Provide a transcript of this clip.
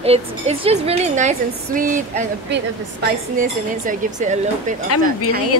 It's just really nice and sweet and a bit of the spiciness in it, so it gives it a little bit of that tang.